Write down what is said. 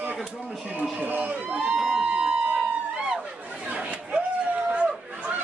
Like a drum machine and shit.